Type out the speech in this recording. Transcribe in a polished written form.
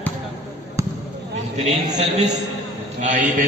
बेहतरीन सर्विस, उतना ही।